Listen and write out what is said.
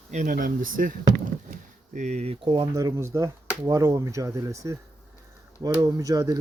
En önemlisi kovanlarımızda varroa mücadelesi. Varroa mücadelesi.